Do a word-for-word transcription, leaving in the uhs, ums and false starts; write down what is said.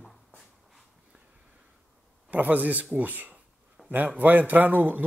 Para fazer esse curso, né? Vai entrar no, no